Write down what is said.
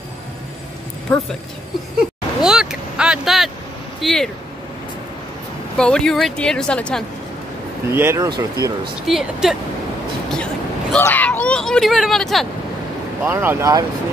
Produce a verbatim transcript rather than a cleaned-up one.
Perfect. Look at that theater. Bro, what do you rate theaters out of ten? Theaters or theaters? The, the, what do you rate them out of ten? Well, I don't know. I haven't seen.